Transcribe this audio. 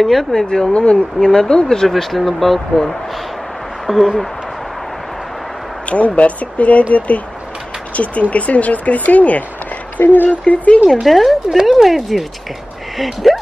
Понятное дело, но мы ненадолго же вышли на балкон. Он Барсик переодетый. Чистенько. Сегодня же воскресенье. Сегодня же воскресенье, да? Да, моя девочка? Да,